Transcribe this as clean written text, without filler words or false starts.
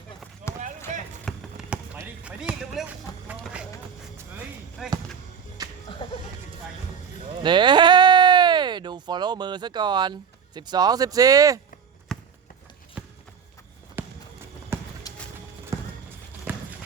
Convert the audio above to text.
ไปดิ ไปดิ เร็วเร็ว เฮ้ย เน่ดู follow มือซะก่อน 12-14